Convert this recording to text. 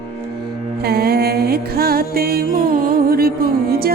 এক হাতে মোর পূজা।